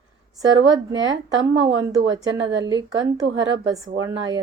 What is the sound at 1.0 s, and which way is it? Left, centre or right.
Speech, right.